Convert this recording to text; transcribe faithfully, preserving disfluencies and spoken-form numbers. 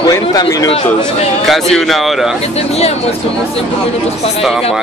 cincuenta minutos, casi una hora. Que teníamos como cinco minutos para llegar. Estaba mal.